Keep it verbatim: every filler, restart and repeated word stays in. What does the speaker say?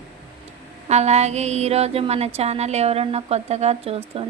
అలాగే ఈరోజు మన ఛానల్ ఎవరన్నా కొత్తగా చూస్తూ.